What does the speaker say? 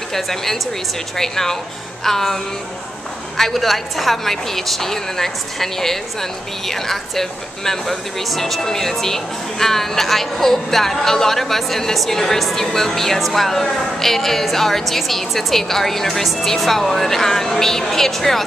Because I'm into research right now. I would like to have my PhD in the next 10 years and be an active member of the research community. And I hope that a lot of us in this university will be as well. It is our duty to take our university forward and be patriotic.